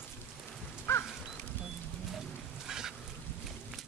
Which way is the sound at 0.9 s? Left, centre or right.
Left.